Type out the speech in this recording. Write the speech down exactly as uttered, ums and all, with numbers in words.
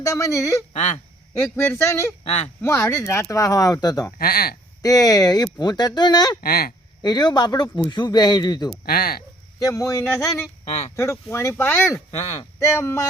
તમને રી હા. એક ફેર છે ને, હા. હું આવડી જ રાત વાહો આવતો હતો. હા. તે એ ભૂત હતું ને, હા. એ રહ્યું બાપડું પૂછું બેસી રહ્યું હતું. હા. તે હું એને છે ને હા. થોડુંક પાણી પાયું ને હા. તે.